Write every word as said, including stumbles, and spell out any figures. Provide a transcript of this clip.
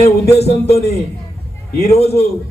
ఉద్దేశంతో ఈరోజు.